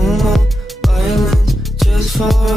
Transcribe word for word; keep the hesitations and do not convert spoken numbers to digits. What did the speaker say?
More violence, just for.